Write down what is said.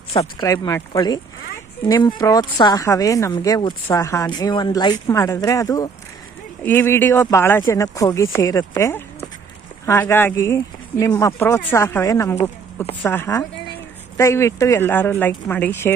Subscribe ಮಾಡ್ಕೊಳ್ಳಿ. ನಿಮ್ಮ ಪ್ರೋತ್ಸಾಹವೇ ನಮಗೆ ಉತ್ಸಾಹ. ನೀವೊಂದು ಲೈಕ್ ಮಾಡಿದ್ರೆ ಅದು ಈ ವಿಡಿಯೋ ಭಾಳ ಜನಕ್ಕೆ ಹೋಗಿ ಸೇರುತ್ತೆ. ಹಾಗಾಗಿ ನಿಮ್ಮ ಪ್ರೋತ್ಸಾಹವೇ ನಮಗೂ ಉತ್ಸಾಹ. ದಯವಿಟ್ಟು ಎಲ್ಲರೂ ಲೈಕ್ ಮಾಡಿ, ಶೇರ್.